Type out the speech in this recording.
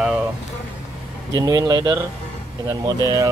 Genuine leather dengan model.